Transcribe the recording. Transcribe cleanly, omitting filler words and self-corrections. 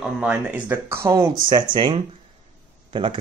On mine, that is the cold setting, a bit like a